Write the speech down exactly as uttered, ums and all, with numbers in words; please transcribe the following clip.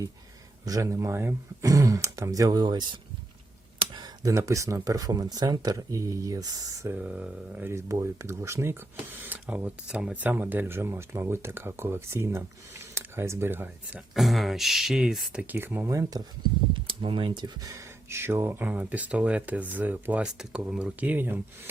Вже немає. Там з'явилась, де написано Performance Center і є з е, різьбою під глушник. А от саме ця модель вже, мабуть, така колекційна, хай зберігається. Ще із таких моментів, моментів, що е, пістолети з пластиковим руків'ям.